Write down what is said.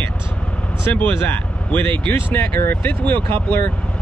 Simple as that. With a gooseneck or a fifth wheel coupler.